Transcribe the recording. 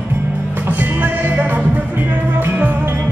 A slave and a prisoner of love.